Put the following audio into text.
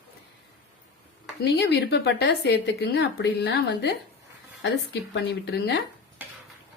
நீங்க விருப்பப்பட்ட சேர்த்துக்குங்க, அப்படி இல்லைன்னா வந்து அதை ஸ்கிப் பண்ணி விட்டுருங்க.